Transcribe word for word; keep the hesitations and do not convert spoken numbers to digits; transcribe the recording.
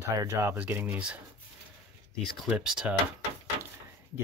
Entire job is getting these these clips to get.